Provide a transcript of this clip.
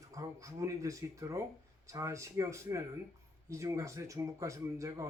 구분이 될 수 있도록 잘 신경 쓰면은 이중과세, 중복과세 문제가